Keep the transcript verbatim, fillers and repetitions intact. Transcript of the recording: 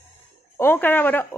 ओ करा बरं.